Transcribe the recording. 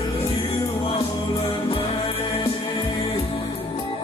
You all of mine.